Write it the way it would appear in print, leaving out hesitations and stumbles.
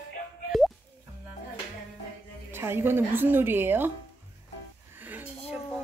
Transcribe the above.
자, 이거는 무슨 놀이예요?